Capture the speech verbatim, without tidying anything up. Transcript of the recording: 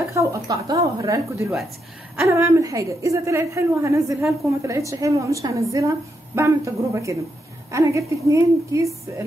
وقطعتها وهوريها لكم دلوقتي. أنا بعمل حاجة إذا طلعت حلوة هنزلها لكم، ما طلعتش حلوة مش هنزلها. بعمل تجربه كده. أنا جبت اتنين كيس.